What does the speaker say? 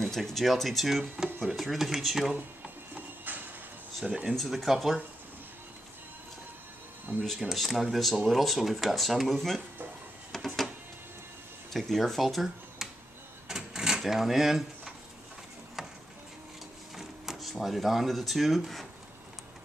Going to take the JLT tube, put it through the heat shield, set it into the coupler. I'm just going to snug this a little so we've got some movement. Take the air filter, down in, slide it onto the tube.